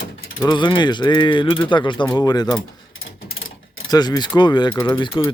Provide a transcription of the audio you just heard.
Розумієш? І люди також там говорять, там, це ж військові, я кажу, а військові.